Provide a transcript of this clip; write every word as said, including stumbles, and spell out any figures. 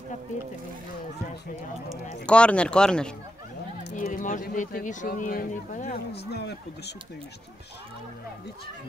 Korner, korner. Ili možda dete više nije ni pa da. On zna lepo da šutne i ništa više.